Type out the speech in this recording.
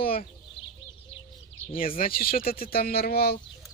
Не, значит, что-то ты там нарвал.